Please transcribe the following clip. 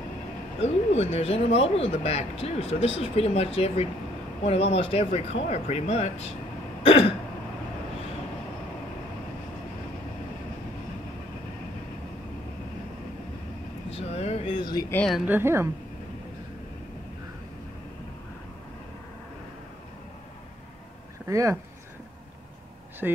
Ooh, and there's intermodal in the back too. So this is pretty much every one of almost every car, pretty much. So there is the end of him. So yeah. See.